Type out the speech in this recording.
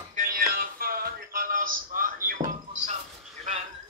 يا خالق الأصباح ومصور.